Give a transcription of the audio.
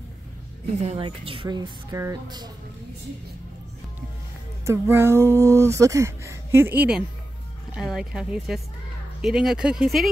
These are like tree skirts. The rose. Look, he's eating. I like how he's just eating a cookie. He's eating.